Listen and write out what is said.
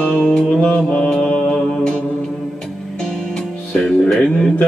Laulamaan. Se lentää.